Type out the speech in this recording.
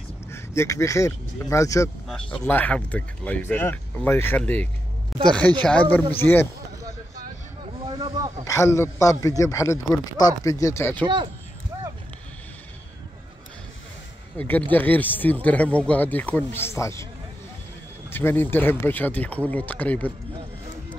ياك بخير ماشي، الله يحفظك، الله يبارك، الله يخليك. انت خيش عامر مزيان بحال الطابيه، بحال تقول بالطابيه تاعته. قال لي غير 60 درهم، هو غادي يكون ب 16 80 درهم باش غادي يكونوا تقريبا.